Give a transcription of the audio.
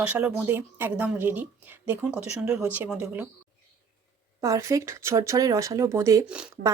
রসালো বোঁদে একদম রেডি। দেখুন কত সুন্দর হয়েছে বোঁদেগুলো। পারফেক্ট ঝরঝরে রসালো বোঁদে।